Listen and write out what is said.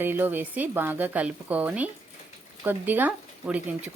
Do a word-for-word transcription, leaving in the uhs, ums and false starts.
కర్రీలో వేసి బాగా కలుపుకొని కొద్దిగా ఉడికించుకో.